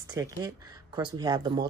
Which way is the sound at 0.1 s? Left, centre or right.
Centre.